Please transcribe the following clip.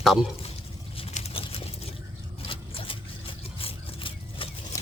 ตำ